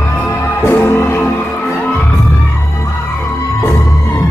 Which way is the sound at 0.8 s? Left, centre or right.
Left.